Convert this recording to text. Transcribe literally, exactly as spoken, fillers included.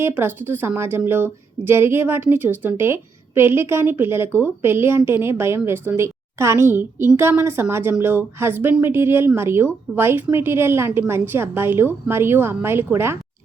ప్రస్తుత సమాజంలో జరిగే వాటిని చూస్తుంటే పెళ్లి కాని పిల్లలకు పెళ్లి అంటేనే భయం వేస్తుంది. కానీ ఇంకా మన సమాజంలో హస్బెండ్ మెటీరియల్ మరియు వైఫ్ మెటీరియల్ లాంటి మంచి అబ్బాయిలు మరియు అమ్మాయిలు కూడా.